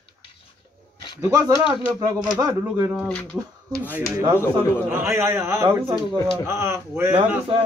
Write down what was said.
Ndikwazela phi ke bra, ngoba zange nduluke nawe. Hayi, hayi, hayi, hayi, hayi. Ah, wena.